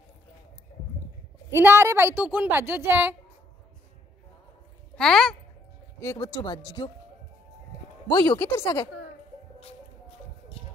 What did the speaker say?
इना रे भाई, तू कुण भाजो जाए? हैं? एक बच्चो भाज गयो। वो ही हो के तेरे सागे?